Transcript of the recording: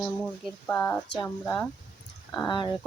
মুরগির পা, চামড়া আর।